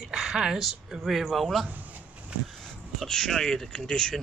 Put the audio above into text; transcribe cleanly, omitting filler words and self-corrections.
It has a rear roller. I'll show you the condition.